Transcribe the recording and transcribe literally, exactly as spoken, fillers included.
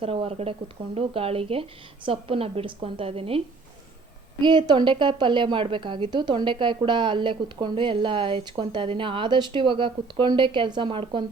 ಹೊರಗಡೆ ಕುತ್ಕೊಂಡು ಗಾಳಿಗೆ ಸೊಪ್ಪನ್ನ ಬಿಡಿಸ್ಕೊತಾ ಇದ್ದೀನಿ. ಹಾಗೆ ತೊಂಡೆಕಾಯಿ ಪಲ್ಯ ಮಾಡಬೇಕಾಗಿತ್ತು. ತೊಂಡೆಕಾಯಿ ಕೂಡ ಅಲ್ಲೇ ಕುತ್ಕೊಂಡು ಎಲ್ಲ ಹೆಚ್ಕೊತಾ ಇದ್ದೀನಿ. ಆದಷ್ಟು ಇವಾಗ ಕುತ್ಕೊಂಡೇ ಕೆಲಸ ಮಾಡ್ಕೊತ.